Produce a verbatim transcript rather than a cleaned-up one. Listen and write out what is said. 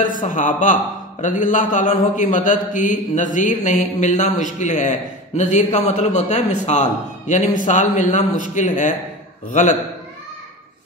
सहाबा रज़ी अल्लाह तआला अन्हु की मदद की नज़ीर नहीं मिलना मुश्किल है। नज़ीर का मतलब होता है मिसाल, यानी मिसाल मिलना मुश्किल है, गलत।